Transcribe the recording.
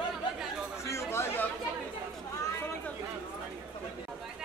See you, bye.